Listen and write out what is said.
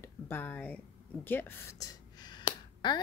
by gift. All right.